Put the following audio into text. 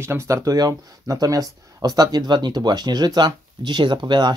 Tam startują. Natomiast ostatnie 2 dni to była śnieżyca. Dzisiaj zapowiada